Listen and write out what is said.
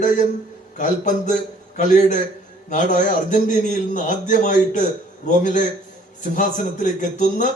ഇടയൻ കാൽപന്ത് കളിയുടെ നാടായ അർജന്റീനയിൽ നിന്ന് ആദ്യമായിട്ട് റോമിലെ സിംഹാസനത്തിലേക്ക് എത്തുന്ന.